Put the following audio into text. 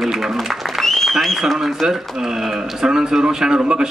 வரணும். Thanks Saravanan sir. Saravanan சாரும் ஷானும் ரொம்ப கஷ்டம்.